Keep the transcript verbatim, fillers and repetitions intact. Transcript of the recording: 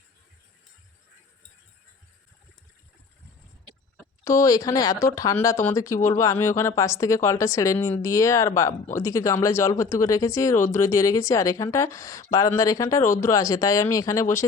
তো এখানে এত ঠান্ডা তোমাদের কি বলবো, আমি ওখানে পাশ থেকে কলটা ছেড়ে দিয়ে আর ওদিকে গামলায় জল ভর্তি করে রেখেছি, রৌদ্র দিয়ে রেখেছি। আর এখানটা বারান্দার এখানটা রৌদ্র আসে, তাই আমি এখানে বসে।